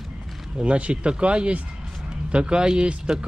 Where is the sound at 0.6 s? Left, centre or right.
Right.